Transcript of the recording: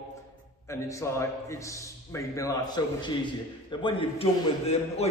And it's like, it's made my life so much easier. That when you've done with them, all